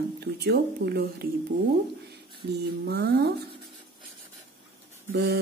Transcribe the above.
70,000 5.